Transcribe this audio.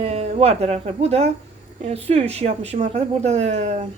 Vardır arkadaşlar. Bu da söğüş yapmışım arkadaşlar. Burada.